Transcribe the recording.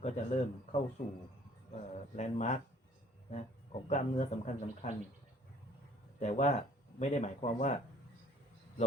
ก็จะเริ่มเข้าสู่ landmark นะของกล้ามเนื้อสำคัญสำคัญ แต่ว่าไม่ได้หมายความว่า